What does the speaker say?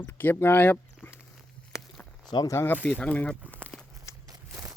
เก็บง่ายครับ สองถังครับ ปีถังหนึ่งครับ